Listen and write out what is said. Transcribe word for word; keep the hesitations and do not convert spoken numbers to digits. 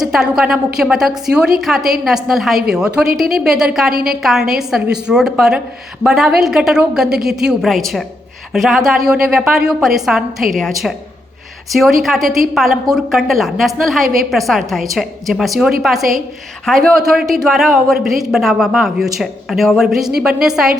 તાલુકાના મુખ્ય મથક શિહોરી ખાતે નેશનલ હાઈવે ઓથોરિટીની બેદરકારીને કારણે સર્વિસ રોડ પર બનાવેલ ગટરો ગંદકીથી ઉભરાય છે. રાહદારીઓ અને વેપારીઓ પરેશાન થઈ રહ્યા છે. શિહોરી ખાતેથી પાલનપુર કંડલા નેશનલ હાઈવે પસાર થાય છે, જેમાં શિહોરી પાસે હાઈવે ઓથોરિટી દ્વારા ઓવરબ્રિજ બનાવવામાં આવ્યો છે અને ઓવરબ્રિજની બંને સાઈડ.